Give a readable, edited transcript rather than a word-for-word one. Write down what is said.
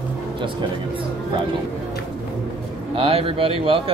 Just kidding, it's fragile. Hi everybody, welcome.